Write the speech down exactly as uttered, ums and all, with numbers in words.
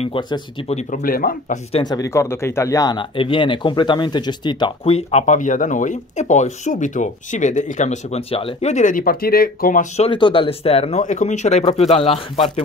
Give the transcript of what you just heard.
In qualsiasi tipo di problema. L'assistenza vi ricordo che è italiana e viene completamente gestita qui a Pavia da noi. E poi subito si vede il cambio sequenziale. Io direi di partire come al solito dall'esterno e comincerei proprio dalla parte.